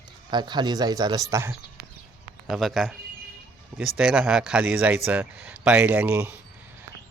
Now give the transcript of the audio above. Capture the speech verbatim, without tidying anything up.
हा खाली जायचा रस्ता. हा बघा, दिसतंय ना? हा खाली जायचं पायऱ्यानी.